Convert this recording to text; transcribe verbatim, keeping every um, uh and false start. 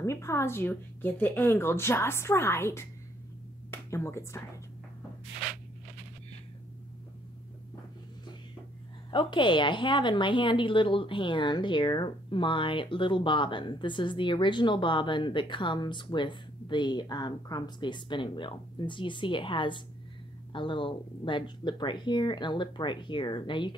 Let me pause you, get the angle just right, and we'll get started. Okay, I have in my handy little hand here my little bobbin. This is the original bobbin that comes with the um, Kromski spinning wheel. And so you see it has a little ledge lip right here and a lip right here. Now you